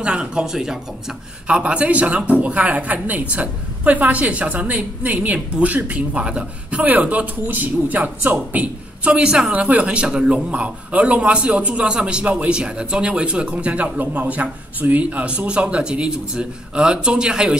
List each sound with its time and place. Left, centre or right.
0.0 s a man's voice: centre